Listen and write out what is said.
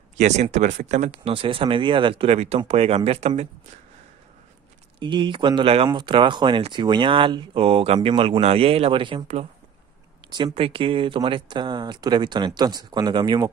Y asiente perfectamente. Entonces esa medida de altura de pistón puede cambiar también. Y cuando le hagamos trabajo en el cigüeñal o cambiemos alguna biela, por ejemplo, siempre hay que tomar esta altura de pistón. Entonces, cuando cambiemos